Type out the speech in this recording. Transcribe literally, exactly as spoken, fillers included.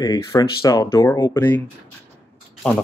A French style door opening on the